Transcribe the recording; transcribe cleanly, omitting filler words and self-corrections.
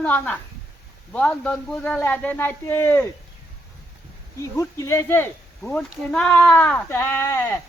না না বন্ধন গুজালে দে নাইতে। কি হুট কিলেছে? হুটছি না। হ্যাঁ।